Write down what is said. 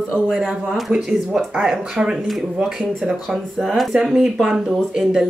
Or whatever, which is what I am currently rocking to the concert. Sent me bundles in the